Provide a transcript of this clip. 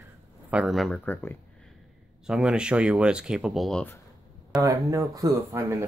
if I remember correctly. So I'm going to show you what it's capable of. Now, I have no clue if I'm in the